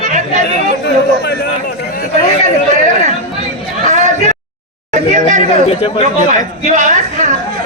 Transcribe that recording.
नको. नको माय. ती आवाज. हा.